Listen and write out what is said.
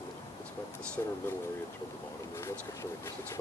It's about the center middle area toward the bottom there. That's Copernicus. It's about